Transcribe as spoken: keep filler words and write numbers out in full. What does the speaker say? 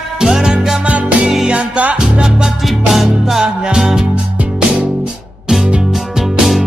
Peran kematian tak dapat dibantahnya.